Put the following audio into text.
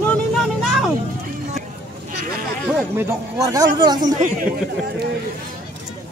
Minum, minum, minum. Lu medok keluarga lu udah langsung.